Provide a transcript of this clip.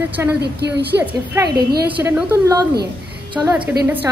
Channel দীপ্তি ঐশী। আজকে Friday নিয়ে এসেছি একটা নতুন ব্লগ নিয়ে। চলো আজকে দিনটা।